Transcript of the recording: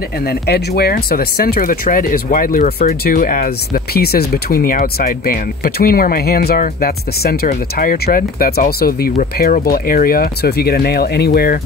And then edgewear. So the center of the tread is widely referred to as the pieces between the outside band. Between where my hands are, that's the center of the tire tread. That's also the repairable area. So if you get a nail anywhere